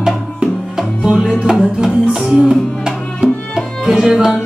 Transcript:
Ponle toda tu atención, que llevan.